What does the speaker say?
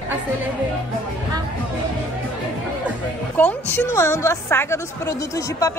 Acelerei. Continuando a saga dos produtos de papel.